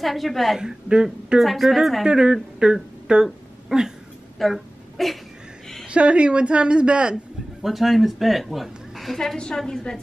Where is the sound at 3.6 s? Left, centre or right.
Centre.